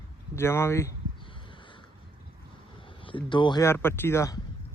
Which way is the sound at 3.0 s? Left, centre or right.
Centre.